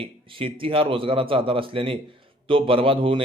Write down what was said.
शेती हा रोजगाराचा आधार असल्याने तो बर्बाद होऊ नये.